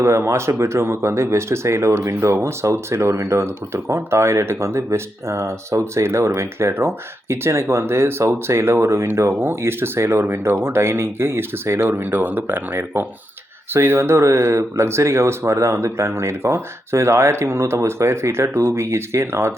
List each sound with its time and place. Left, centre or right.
0.0 s speech: right